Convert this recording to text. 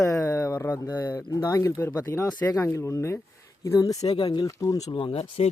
வர்ற இந்த ஆங்கிள் பேர் பார்த்திங்கன்னா சேகாங்கில் 1, இது வந்து சேகாங்கில் 2ன்னு சொல்லுவாங்க.